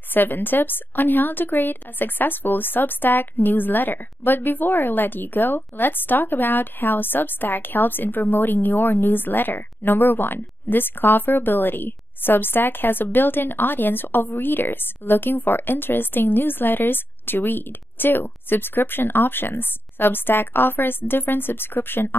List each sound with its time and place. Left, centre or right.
0.1 s a woman's voice: left